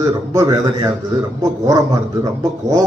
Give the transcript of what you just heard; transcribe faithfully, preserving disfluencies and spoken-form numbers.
ரொம்ப வேதனையா இருந்தது, ரொம்ப கோரமா இருந்தது, ரொம்ப கோபம்.